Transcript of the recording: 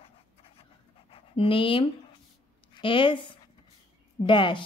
name is dash.